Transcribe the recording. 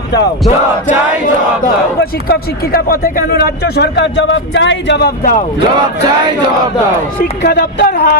দাও। জবাব চাই, জবাব দাও। যোগ্য শিক্ষক শিক্ষিকা পথে কেন? রাজ্য সরকার জবাব চাই, জবাব দাও। জবাব চাই, জবাব দাও। শিক্ষা দপ্তর।